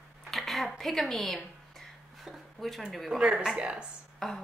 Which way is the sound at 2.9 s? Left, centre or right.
Centre.